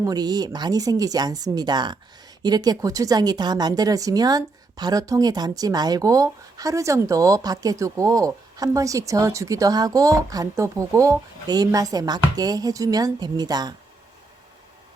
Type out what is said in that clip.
물이 많이 생기지 않습니다. 이렇게 고추장이 다 만들어지면 바로 통에 담지 말고 하루 정도 밖에 두고 한 번씩 저어주기도 하고 간도 보고 내 입맛에 맞게 해주면 됩니다.